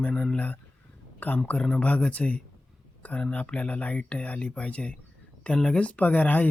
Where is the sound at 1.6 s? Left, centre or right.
Left.